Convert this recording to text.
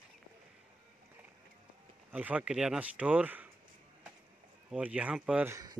Alpha किराना store. और यहाँ पर।